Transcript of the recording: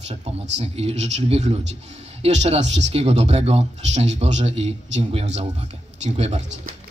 Pomocnych i życzliwych ludzi. Jeszcze raz wszystkiego dobrego, szczęść Boże i dziękuję za uwagę. Dziękuję bardzo.